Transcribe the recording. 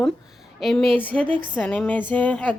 এই মেঝে দেখছেন, এই মেঝে।